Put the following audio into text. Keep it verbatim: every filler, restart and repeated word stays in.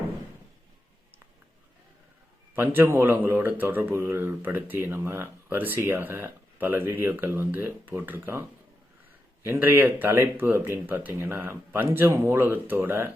பஞ்சமூலங்களோட தொடர்புகள் படுத்தி நம்ம வரிசையாக பல வீடியோக்கள் வந்து போட்டிருக்கோம். இன்றைய தலைப்பு அப்படின்னு பார்த்தீங்கன்னா, பஞ்சமூலகத்தோட.